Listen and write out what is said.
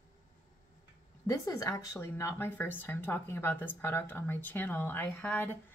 This is actually not my first time talking about this product on my channel. I had